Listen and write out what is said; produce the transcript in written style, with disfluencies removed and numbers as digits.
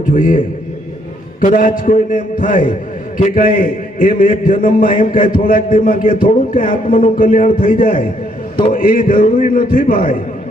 જોઈએ. કદાચ કોઈને એમ થાય કે કઈ એમ એક જન્મમાં એમ કઈ થોડાક દીમાં કે થોડુંક કઈ આત્માનું કલ્યાણ થઈ જાય, તો એ જરૂરી નથી ભાઈ.